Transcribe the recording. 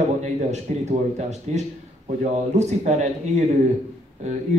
Bevonja ide a spiritualitást is, hogy a Luciferen élő.